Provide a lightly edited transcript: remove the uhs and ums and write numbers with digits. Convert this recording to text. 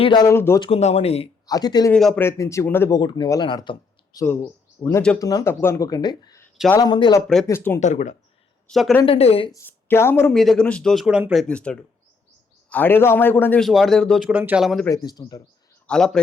$1000 దోచుకుందామని అతి తెలివిగా ప్రయత్నించి ఉన్నది పోగొట్టుకునే వాళ్ళని అర్థం. సో ఉన్నది చెప్తున్నాను, తప్పుగా అనుకోకండి. చాలామంది ఇలా ప్రయత్నిస్తూ ఉంటారు కూడా. సో అక్కడ ఏంటంటే స్కామర్ మీ దగ్గర నుంచి దోచుకోవడానికి ప్రయత్నిస్తాడు. ఆడేదో అమాయకుడు అని చెప్పేసి వాడి దగ్గర దోచుకోవడానికి చాలామంది ప్రయత్నిస్తుంటారు. అలా.